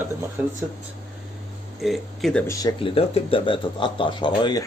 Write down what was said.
بعد ما خلصت كده بالشكل ده، وتبدأ بقى تتقطع شرايح.